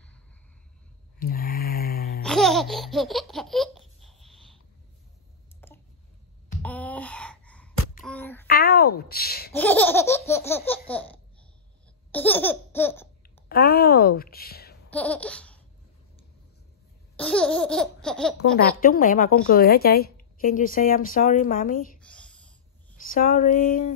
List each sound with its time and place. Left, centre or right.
1.2 s a sound: left
2.2 s laughter: centre
5.6 s a sound: centre
8.5 s a woman's voice: left
9.5 s laughter: centre
13.5 s a woman's voice: left
14.9 s laughter: centre
17.2 s laughter: centre
18.6 s a woman's voice: left
22.0 s a sound: centre
23.0 s a woman's voice: left